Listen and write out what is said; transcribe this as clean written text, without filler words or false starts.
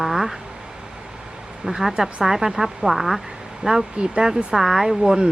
นะคะ จับซ้ายมาทับขวาแล้วกลีบด้านซ้ายวน